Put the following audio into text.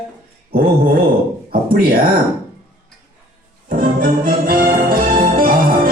ஓஹோ, அப்படியா? ஆஹா.